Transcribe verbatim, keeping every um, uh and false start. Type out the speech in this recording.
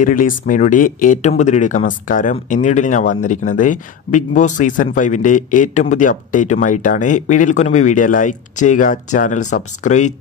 Release മീഡിയയുടെ ഏറ്റവും പുതിയ നമസ്കാരം. എന്നിടയിൽ ഞാൻ വന്നിരിക്കുന്നത് big boss season ഫൈവിന്റെ ഏറ്റവും പുതിയ അപ്ഡേറ്റുമായിട്ടാണ്. വീഡിയോയിൽ കൊണ്ടുപോയി വീഡിയോ ലൈക്ക് ചെയ്യുക, ചാനൽ സബ്സ്ക്രൈബ്.